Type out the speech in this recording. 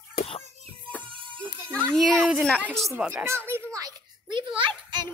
You did not catch the ball, guys. Not leave a like. Leave a like and.